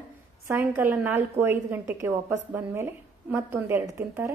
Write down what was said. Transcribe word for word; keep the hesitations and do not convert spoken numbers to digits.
ಸಾಯಂಕಾಲ ನಾಲ್ಕು ಐದು ಗಂಟೆಗೆ ವಾಪಸ್ ಬಂದಮೇಲೆ ಮತ್ತೊಂದೆರಡು ತಿಂತಾರೆ.